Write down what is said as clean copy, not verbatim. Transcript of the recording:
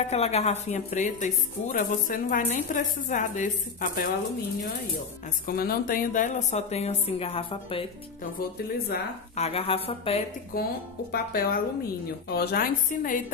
Aquela garrafinha preta escura, você não vai nem precisar desse papel alumínio aí, ó. Mas como eu não tenho dela, só tenho assim garrafa PET, então vou utilizar a garrafa PET com o papel alumínio. Ó, já ensinei